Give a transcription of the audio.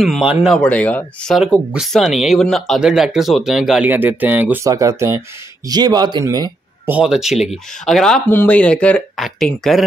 मानना पड़ेगा सर को गुस्सा नहीं है, वरना अदर डायरेक्टर्स होते हैं गालियां देते हैं, गुस्सा करते हैं। ये बात इनमें बहुत अच्छी लगी। अगर आप मुंबई रहकर एक्टिंग कर रहे